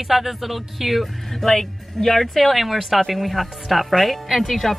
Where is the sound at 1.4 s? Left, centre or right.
Centre.